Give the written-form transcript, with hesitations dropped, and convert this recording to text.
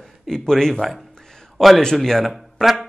E por aí vai. Olha, Juliana, para